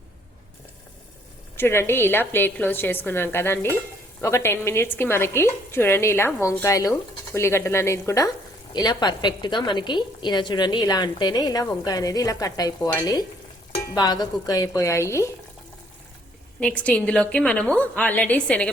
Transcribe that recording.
చూడండి, ఇలా plate close చేసుకున్నాం కదండి. ఒక 10 మినిట్స్కి మనకి చూడండి ఇలా వంకాయలు ఉల్లిగడ్డలు అనేది కూడా ఇలా పర్ఫెక్ట్గా మనకి ఇలా చూడండి, ఇలా అంటేనే ఇలా వంకాయ అనేది ఇలా కట్ అయిపోవాలి. బాగా కుక్ అయిపోయాయి. నెక్స్ట్ ఇందులోకి మనము ఆల్రెడీ శనగ